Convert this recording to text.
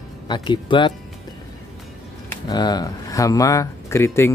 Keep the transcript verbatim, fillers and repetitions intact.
akibat eh, hama keriting.